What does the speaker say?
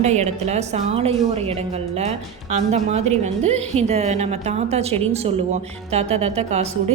இடத்துல, சாலையோர இடங்கள்ல அந்த மாதிரி வந்து இந்த நம்ம தாத்தா செடின்னு சொல்லுவோம். தாத்தா தாத்தா காசு விடு.